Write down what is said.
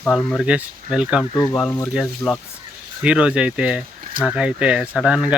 Balamurugesh. Welcome to Balamurugesh blogs. ఈరోజు అయితే నాకైతే సడన్గా